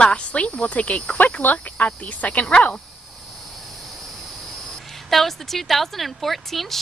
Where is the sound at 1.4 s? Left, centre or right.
Left.